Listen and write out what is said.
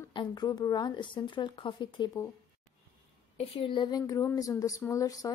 and group around a central coffee table. If your living room is on the smaller side,